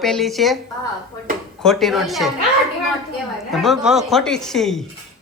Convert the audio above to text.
પેલી છે. હા, ખોટી. ખોટી નોટ છે. ખોટી નોટ કહેવાય. ખોટી જ છે ઈ.